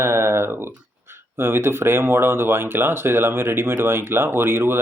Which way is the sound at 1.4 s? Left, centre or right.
Right.